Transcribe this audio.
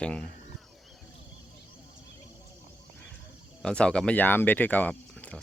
ตอนเช้ากับมายามเบ็ดคือเก่าครับ.